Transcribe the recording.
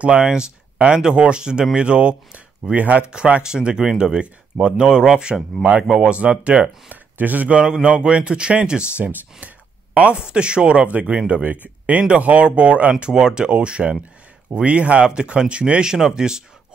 Lines and the horst in the middle, we had cracks in the Grindavik, but no eruption. Magma was not there. This is now going to change, it seems. Off the shore of the Grindavik, in the harbor and toward the ocean, we have the continuation of this